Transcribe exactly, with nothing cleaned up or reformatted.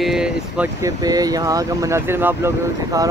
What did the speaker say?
इस वक्त के पे यहाँ का मनाजिर मैं आप लोगों को दिखा रहा।